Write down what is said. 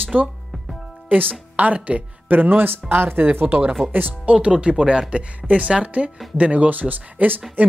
Esto es arte, pero no es arte de fotógrafo, es otro tipo de arte, es arte de negocios, es